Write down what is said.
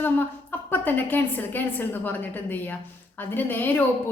നമ്മൾ അപ്പം തന്നെ ക്യാൻസൽ ക്യാൻസൽ എന്ന് പറഞ്ഞിട്ട് എന്ത് ചെയ്യുക, അതിന് നേരെ.